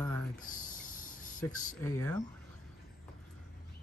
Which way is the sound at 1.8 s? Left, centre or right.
Centre.